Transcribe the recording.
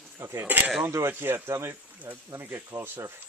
Okay, don't do it yet. Let me get closer.